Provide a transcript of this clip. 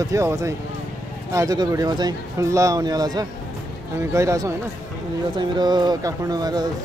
थियो। अब चाहिँ आजको भिडियोमा चाहिँ खुल्ला आउनेवाला छ। हामी गइरहेछौँ होइन। अनि यो चाहिँ मेरो काठमाडौँमा।